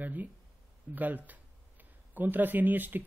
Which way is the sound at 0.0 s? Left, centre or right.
Right.